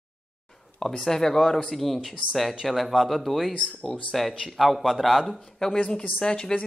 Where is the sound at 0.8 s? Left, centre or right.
Centre.